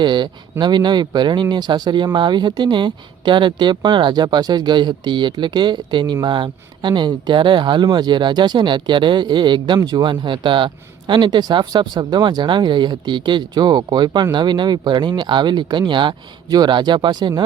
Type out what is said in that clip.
નવી નવી પરણીને સાસરિયામાં આવી હતી ને ત્યારે તે પણ રાજા પાસે જ ગઈ હતી, એટલે કે તેની માં. અને ત્યારે હાલમાં જે રાજા છે ને અત્યારે એ એકદમ જુવાન હતા અને તે સાફ સાફ શબ્દોમાં જણાવી રહી હતી કે જો કોઈ પણ નવી નવી પરણીને આવેલી કન્યા જો રાજા પાસે ન